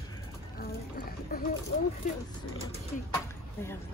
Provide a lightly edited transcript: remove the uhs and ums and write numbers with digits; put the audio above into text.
I don't know if it's so cute. They have.